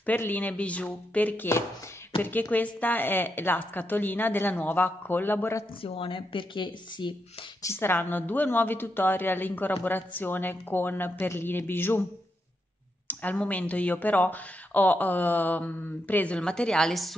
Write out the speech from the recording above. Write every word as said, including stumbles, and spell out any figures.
Perline Bijou, perché? Perché questa è la scatolina della nuova collaborazione, perché sì, ci saranno due nuovi tutorial in collaborazione con Perline Bijou. Al momento io però ho ehm, preso il materiale su